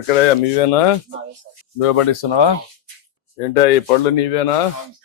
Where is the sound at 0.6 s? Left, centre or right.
Left.